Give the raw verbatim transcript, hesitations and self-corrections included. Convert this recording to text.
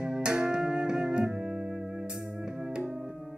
(no speech)